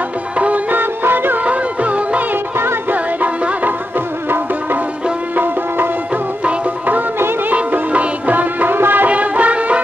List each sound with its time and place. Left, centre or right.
0.4 s music: right
1.4 s music: right
5.3 s music: right
7.2 s music: right
7.5 s music: right